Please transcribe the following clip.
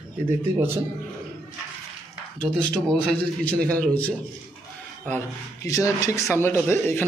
এই দেখতেই পাচ্ছেন যথেষ্ট বড় সাইজের কিচেন এখানে রয়েছে। আর কিচেনের ঠিক সামনেটাতে এখানে।